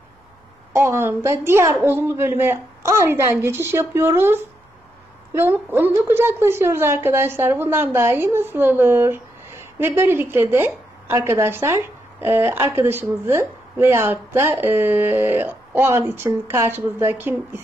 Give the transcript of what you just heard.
O anda diğer olumlu bölüme aniden geçiş yapıyoruz ve onunla kucaklaşıyoruz arkadaşlar. Bundan daha iyi nasıl olur? Ve böylelikle de arkadaşlar arkadaşımızı veyahut da o an için karşımızda kim